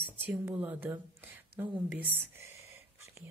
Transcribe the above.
Тең болады. Мынау 15.